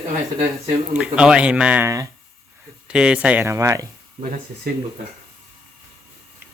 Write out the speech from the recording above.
เอาไว้จะได้เซม เอาไว้ให้หมา เทใส่อันนั้นไว้ ไม่ได้ซิมมันก็